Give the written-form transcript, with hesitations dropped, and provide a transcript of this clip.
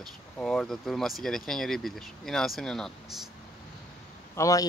O orada durması gereken yeri bilir. İnansın inanmasın. Ama